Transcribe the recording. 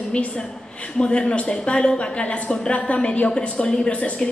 Misa. Modernos del palo, bacalas con raza, mediocres con libros escritos.